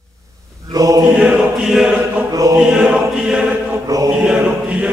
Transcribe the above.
Lo.